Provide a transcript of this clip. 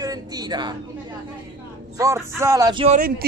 Fiorentina! Forza la Fiorentina!